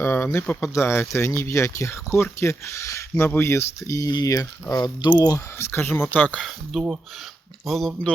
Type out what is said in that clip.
Не попадаєте ні в які корки на виїзд і до, скажімо так, до